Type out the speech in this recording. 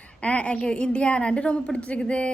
எனக்கு இந்தியா நாடு ரொம்ப பிடிச்சிருக்குது.